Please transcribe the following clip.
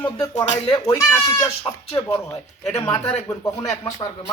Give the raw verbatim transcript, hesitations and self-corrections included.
মধ্যে করাইলে ওই খাসিটা সবচেয়ে বড় হয়, এটা মাথায় রাখবেন, কখনো এক মাস পার।